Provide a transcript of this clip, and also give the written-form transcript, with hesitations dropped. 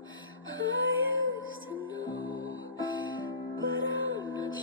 I used to know, but I'm not.